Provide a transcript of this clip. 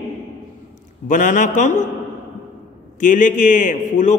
बनाना कम, केले के फूलों।